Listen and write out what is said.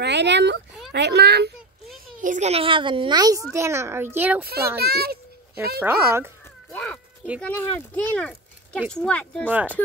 Right, Emma? Right, Mom? He's gonna have a nice dinner, our little froggy. Your frog? Yeah, he's gonna have dinner. Guess what? There's What?